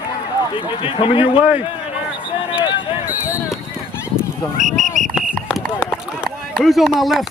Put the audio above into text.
They're coming your way. Who's on my left?